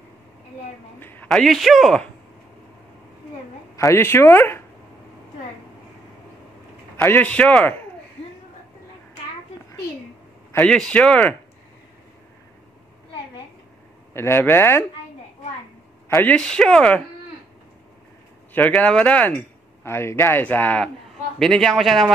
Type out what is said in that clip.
11. Are you sure? 11. Are you sure? 12. Are you sure? Ano ba talaga? 15. Are you sure? 11. 11? Ay, hindi. 1. Are you sure? Sure ka na ba doon? Ay, guys, binigyan ko siya ng